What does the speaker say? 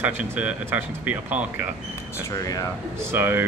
Attaching to Peter Parker. That's true, yeah. So.